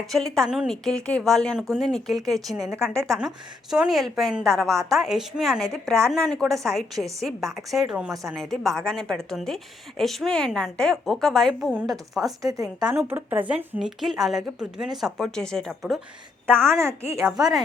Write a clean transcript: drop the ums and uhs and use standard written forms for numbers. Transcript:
Actually తను నిఖిల్కే ఇవ్వాలి అనుకుంది, నిఖిల్కే ఇచ్చింది. ఎందుకంటే తను సోని వెళ్ళిపోయిన తర్వాత యష్మి అనేది ప్రేరణని కూడా సైడ్ చేసి back side rumours అనేది బాగానే పెడుతుంది. యష్మి ఏంటంటే ఒకవైపు ఉండదు. ఫస్ట్ థింగ్ తను ఇప్పుడు ప్రజెంట్ నిఖిల్ అలాగే పృథ్వీని సపోర్ట్ చేసేటప్పుడు తనకి ఎవరైనా.